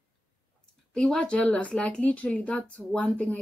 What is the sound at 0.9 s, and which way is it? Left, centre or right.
A woman's voice, centre.